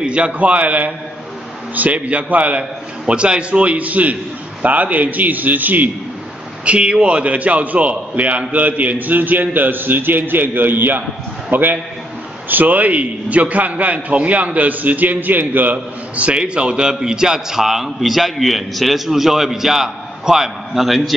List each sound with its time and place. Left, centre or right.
0.0 s a man's voice: right
6.6 s a man's voice: right; by 21.1 s centre